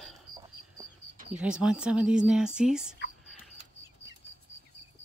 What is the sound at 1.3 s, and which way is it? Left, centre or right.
Speech, centre.